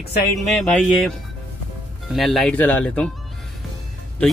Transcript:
एक साइड में भाई ये मैं लाइट जला लेता हूँ। तो।